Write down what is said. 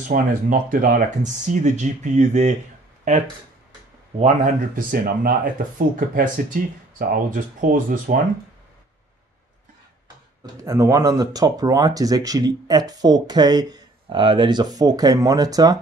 This one has knocked it out. I can see the GPU there at 100%. I'm now at the full capacity, so I will just pause this one. And the one on the top right is actually at 4K. That is a 4K monitor.